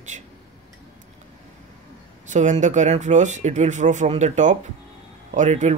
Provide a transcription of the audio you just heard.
So when the current flows, it will flow from the top or it will